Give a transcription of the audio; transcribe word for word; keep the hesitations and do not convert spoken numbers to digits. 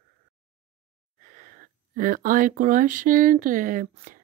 I crocheted.